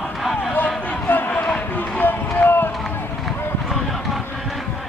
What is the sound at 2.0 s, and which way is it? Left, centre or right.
Run, left.